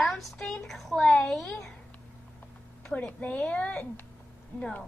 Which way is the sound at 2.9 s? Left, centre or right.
Centre.